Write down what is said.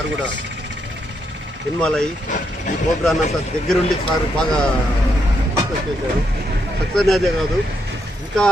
కూడా ఇన్వాల్వ్ అయ్యి ఈ ప్రోగ్రామ్ అంతా దగ్గరుండి సార్ బాగా సక్సెస్ చేశారు. సక్సెస్ అనేదే కాదు, ఇంకా.